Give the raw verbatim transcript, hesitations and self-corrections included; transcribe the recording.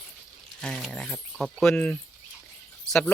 อ่านะครับ ขอบคุณ สำหรับ